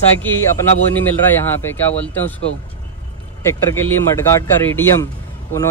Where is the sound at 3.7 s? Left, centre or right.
Centre.